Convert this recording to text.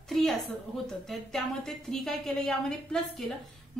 3 असं होतं. त्यामुळे ते 3 काय केलं, यामध्ये प्लस केलं.